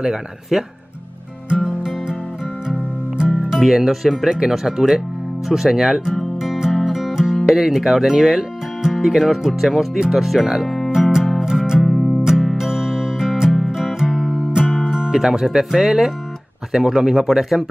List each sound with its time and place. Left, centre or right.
0.1 s speech: centre
1.5 s music: centre
3.5 s speech: centre
6.3 s music: centre
7.4 s speech: centre
10.9 s music: centre
11.8 s music: centre
12.5 s music: centre
14.1 s music: centre
14.5 s music: centre
14.9 s speech: centre